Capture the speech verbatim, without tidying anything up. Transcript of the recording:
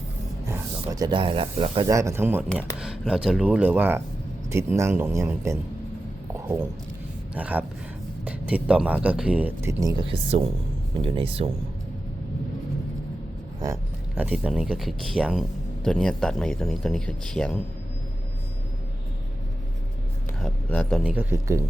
เราก็จะได้ละเราก็ได้มาทั้งหมดเนี่ยเราจะรู้เลยว่าทิศนั่งตรงนี้มันเป็น โคง นะครับ ทิศต่อมาก็คือทิศนี้ก็คือสูงมันอยู่ในสูง ฮะแล้วทิศตรงนี้ก็คือเคียงตัวนี้ตัดมาอยู่ตรงนี้ตัวนี้คือเคียง ครับแล้วตัวนี้ก็คือกึ่ง